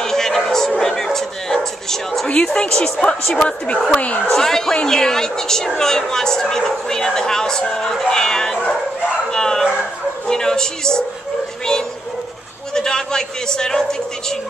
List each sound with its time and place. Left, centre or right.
0.0 s music: centre
2.2 s a woman's voice: centre
4.3 s a woman's voice: centre
9.3 s bow-wow: centre
10.2 s speech: centre
12.7 s a man's voice: centre